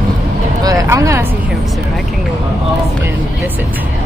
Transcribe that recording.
But I'm gonna see him soon. I can go and visit.